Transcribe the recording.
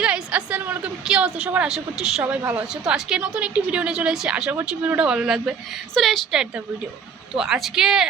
Guys, আসসালামু আলাইকুম। কি অবস্থা সবার? আশা করছি সবাই ভালো আছে। তো আজকে নতুন একটি ভিডিও নিয়ে চলে এসেছি, আশা করছি ভিডিওটা ভালো লাগবে। So let's start the video. তো আজকে